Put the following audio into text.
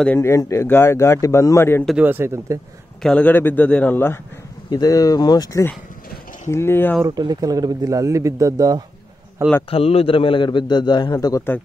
ಘಾಟಿ ಬಂದ್ ಮಾಡಿ 8 ದಿವಸ ಆಯ್ತಂತೆ. ಕೆಳಗಡೆ ಬಿದ್ದದೇನಲ್ಲ ಇದು, ಮೋಸ್ಟ್ಲಿ ಇಲ್ಲಿ ಯಾವ ರೂಟಲ್ಲಿ ಕೆಳಗಡೆ ಬಿದ್ದಿಲ್ಲ, ಅಲ್ಲಿ ಬಿದ್ದದ್ದ ಅಲ್ಲ, ಕಲ್ಲು ಇದರ ಮೇಲಗಡೆ ಬಿದ್ದದ್ದ ಏನಂತ ಗೊತ್ತಾಗ್ತದೆ.